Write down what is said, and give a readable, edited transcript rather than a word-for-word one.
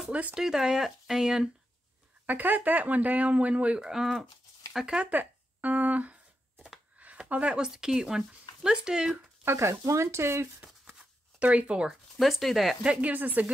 Let's do that. And I cut that one down when we, I cut that, oh, that was the cute one. Let's do, okay, 1, 2, 3, 4. Let's do that. That gives us a